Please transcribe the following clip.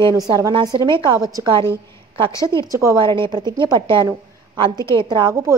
నేను సర్వనాశనమే కావచ్చు, కానీ కక్ష తీర్చుకోవాలనే ప్రతిజ్ఞ పట్టాను. అందుకే త్రాగుబోతు.